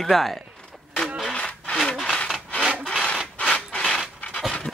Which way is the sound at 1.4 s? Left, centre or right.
Left.